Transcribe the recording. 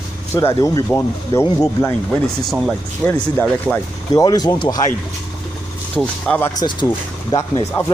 So that they won't be born, they won't go blind when they see sunlight, when they see direct light. They always want to hide to have access to darkness. After